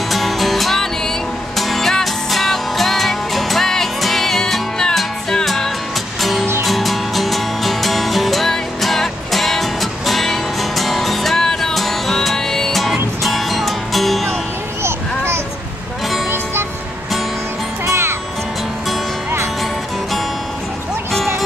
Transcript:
Honey, you're so good at wasting my time, but I can't complain, 'cause I don't mind. No music, because this stuff is crap. Crap.